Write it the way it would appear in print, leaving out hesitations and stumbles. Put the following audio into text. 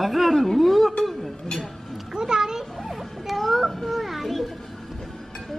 Go, Daddy. Go, Daddy.